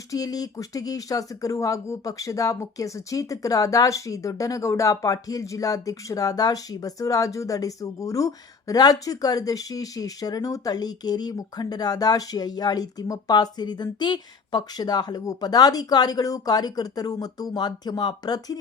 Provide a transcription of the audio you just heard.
ಗೋಷ್ಠಿಯಲ್ಲಿ ಕುಷ್ಟಗಿ ಶಾಸಕರು ಹಾಗೂ ಪಕ್ಷದ ಮುಖ್ಯ ಸಚೇತಕರಾದ ಶ್ರೀ ದೊಡ್ಡನಗೌಡ ಪಾಟೀಲ್, ಜಿಲ್ಲಾಧ್ಯಕ್ಷರಾದ ಶ್ರೀ ಬಸವರಾಜು ದಡೆಸೂಗೂರು, ರಾಜ್ಯ ಕಾರ್ಯದರ್ಶಿ ಶ್ರೀ ಶರಣು ತಳ್ಳಿಕೇರಿ, ಮುಖಂಡರಾದ ಶ್ರೀ ಅಯ್ಯಾಳಿ ತಿಮ್ಮಪ್ಪ ಸೇರಿದಂತೆ ಪಕ್ಷದ ಹಲವು ಪದಾಧಿಕಾರಿಗಳು, ಕಾರ್ಯಕರ್ತರು ಮತ್ತು ಮಾಧ್ಯಮ ಪ್ರತಿನಿಧಿಗಳು.